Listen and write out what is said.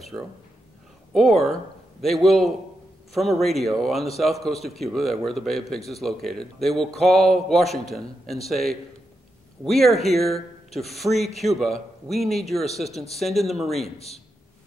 Or they will, from a radio on the south coast of Cuba, where the Bay of Pigs is located, they will call Washington and say, we are here to free Cuba. We need your assistance. Send in the Marines.